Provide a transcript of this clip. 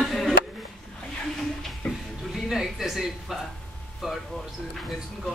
Du ligner ikke dig selv fra for et år siden, men sådan går.